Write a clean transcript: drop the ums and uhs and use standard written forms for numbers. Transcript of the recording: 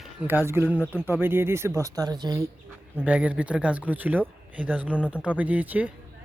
গাছগুলো নতুন টবে দিয়ে দিয়েছি। বস্তার যেই ব্যাগের ভিতরে গাছগুলো ছিল এই গাছগুলো নতুন টবে দিয়েছি।